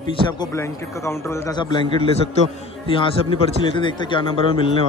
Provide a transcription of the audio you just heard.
पीछे आपको ब्लैंकेट का काउंटर मिलता है, आप ब्लैंकेट ले सकते हो। तो यहाँ से अपनी पर्ची लेते हैं, देखते हैं क्या नंबर में मिलने वाला।